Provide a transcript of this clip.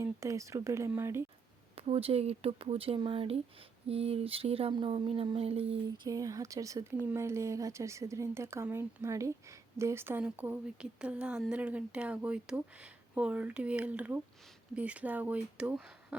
ಅಂತ ಹೆಸರು ಬೇಳೆ ಮಾಡಿ ಪೂಜೆಗಿಟ್ಟು ಪೂಜೆ ಮಾಡಿ ಈ ಶ್ರೀರಾಮನವಮಿ ನಮ್ಮನೇಲಿ ಹೀಗೆ ಆಚರಿಸಿದ್ವಿ. ನಿಮ್ಮ ಮನೇಲಿ ಹೇಗೆ ಆಚರಿಸಿದ್ರಿ ಅಂತ ಕಮೆಂಟ್ ಮಾಡಿ. ದೇವಸ್ಥಾನಕ್ಕೆ ಹೋಗ್ಬೇಕಿತ್ತಲ್ಲ, 12 ಗಂಟೆ ಆಗೋಯಿತು. ಹೊರಟ್ವಿ ಎಲ್ಲರೂ, ಬಿಸಿಲಾಗೋಯ್ತು.